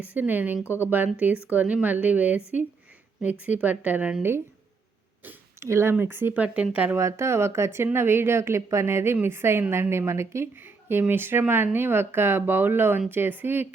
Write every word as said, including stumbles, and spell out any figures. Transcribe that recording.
నేను ఇంకొక బంద్ తీసుకొని మళ్ళీ వేసి మిక్సీ పట్టానండి. ఇలా మిక్సీ పట్టిన తర్వాత ఒక చిన్న వీడియో క్లిప్ అనేది మిస్ అయిందండి మనకి. ఈ మిశ్రమాన్ని ఒక బౌల్లో ఉంచేసి.